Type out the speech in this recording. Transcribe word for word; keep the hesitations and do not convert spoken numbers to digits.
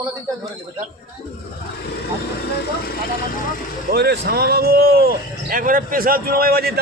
ওরে শ্যামা বাবু, একবারে পেশাল চুনামাই বাজি।